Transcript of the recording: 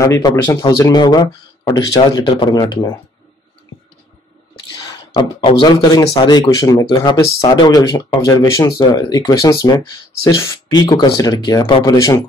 भी पॉपुलेशन 1000 में होगा और डिस्चार्ज लीटर पर मिनट में। अब ऑब्जर्व करेंगे सारे इक्वेशन में, तो यहाँ पे सारे ऑब्जर्वेशन इक्वेशंस में सिर्फ P को कंसिडर किया है, पॉपुलेशन।